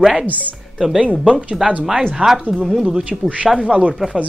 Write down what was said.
Redis também, o banco de dados mais rápido do mundo, do tipo chave-valor, para fazer